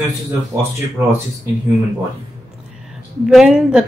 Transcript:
Consequences of osteoporosis in human body? Well, the